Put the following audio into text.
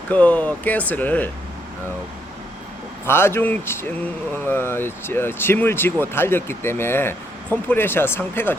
그 가스를 과중 짐을 지고 달렸기 때문에 콤프레셔 상태가.